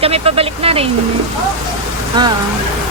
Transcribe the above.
Kami pabalik na rin. Oo.